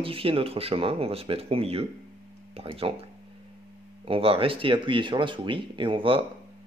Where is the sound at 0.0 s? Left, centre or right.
Centre.